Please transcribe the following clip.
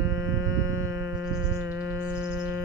(no speech)